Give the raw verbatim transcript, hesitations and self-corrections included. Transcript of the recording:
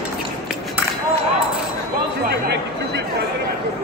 Too big, Mickey, too big.